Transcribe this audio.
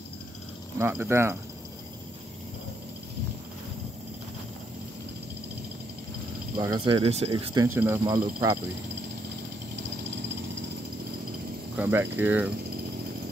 Knocked it down. Like I said, this is an extension of my little property. Come back here.